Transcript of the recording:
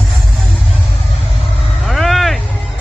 All right.